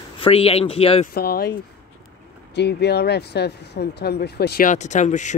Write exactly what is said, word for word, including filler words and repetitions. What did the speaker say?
Three Yankee oh five G B R F service from Tunbridge West Yard to Tunbridge.